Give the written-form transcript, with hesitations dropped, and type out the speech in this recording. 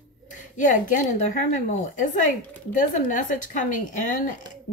Yeah, again, in the Hermit mode, it's like there's a message coming in.